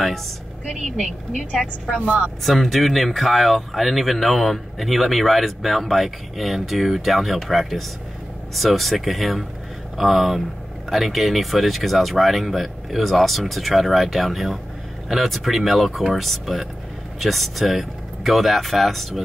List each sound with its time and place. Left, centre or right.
1.9 s speech: right
2.4 s speech: centre